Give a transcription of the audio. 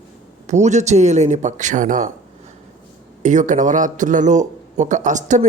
పూజ చేయలేని పక్షాన ఈ యొక్క నవరాత్రులలో ఒక అష్టమి.